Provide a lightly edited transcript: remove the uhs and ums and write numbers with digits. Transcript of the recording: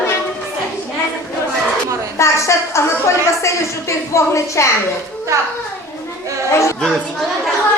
Все, не закривайте. Так, ще Анатолій Васильович у тих двох нечемних. Так. Дивись.